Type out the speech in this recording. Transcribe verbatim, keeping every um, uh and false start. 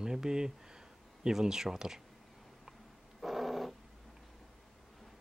Maybe even shorter.